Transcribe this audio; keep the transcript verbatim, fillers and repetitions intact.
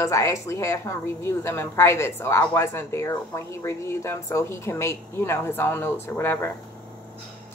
I actually had him review them in private, so I wasn't there when he reviewed them, so he can make, you know, his own notes or whatever.